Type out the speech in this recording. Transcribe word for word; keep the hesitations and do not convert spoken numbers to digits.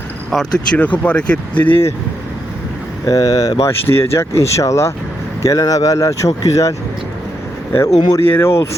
Artık çinekop hareketliliği e, başlayacak inşallah. Gelen haberler çok güzel. E, umur yeri olsun.